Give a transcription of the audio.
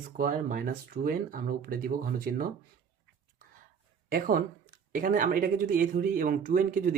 Square minus 2n, আমরা উপরে দিব ঘনচিহ্ন। এখন এখানে আমরা এটাকে যদি এ ধরি এবং 2nকে যদি